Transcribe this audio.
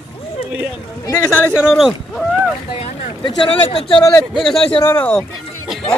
Hindi kasali si Roro. Picture ulit, picture ulit. Hindi kasali si Roro. Oh.